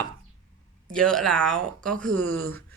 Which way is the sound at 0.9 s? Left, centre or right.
Centre.